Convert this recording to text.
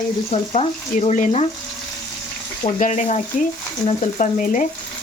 ಇದು ಸ್ವಲ್ಪ ಈರುಳ್ಳಿನ ಒಗ್ಗರಣೆಗೆ ಹಾಕಿ ಇನ್ನೊಂದು ಸ್ವಲ್ಪ ಮೇಲೆ.